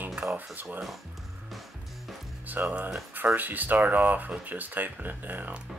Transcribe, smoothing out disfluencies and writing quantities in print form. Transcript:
Ink off as well. So first you start off with just taping it down.